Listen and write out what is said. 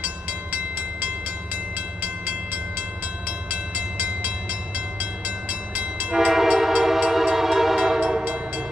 (no speech)